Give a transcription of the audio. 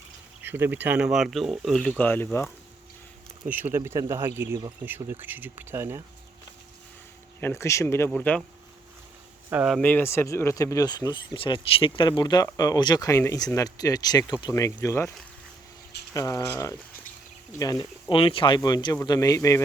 Şurada bir tane vardı, o öldü galiba. Bakın şurada bir tane daha geliyor. Bakın şurada küçücük bir tane. Yani kışın bile burada meyve sebze üretebiliyorsunuz. Mesela çilekler burada Ocak ayında insanlar çilek toplamaya gidiyorlar. Yani 12 ay boyunca burada meyve.